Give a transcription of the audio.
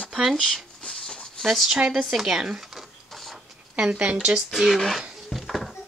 Punch. Let's try this again. And then just do.